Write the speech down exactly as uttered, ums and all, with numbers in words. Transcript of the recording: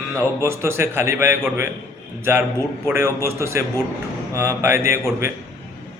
অভ্যস্ত সে খালি পায়ে করবে, যার বুট পরে অভ্যস্ত সে বুট পায়ে দিয়ে করবে।